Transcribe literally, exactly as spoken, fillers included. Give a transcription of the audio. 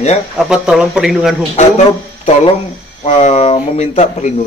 Apa tolong perlindungan hukum? Atau tolong uh, meminta perlindungan.